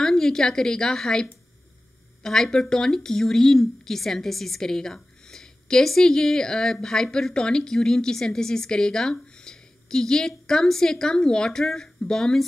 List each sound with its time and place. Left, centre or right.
0.0 s speech: centre